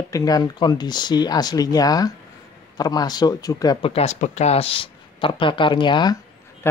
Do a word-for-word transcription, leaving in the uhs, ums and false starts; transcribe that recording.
Dengan kondisi aslinya, termasuk juga bekas-bekas terbakarnya.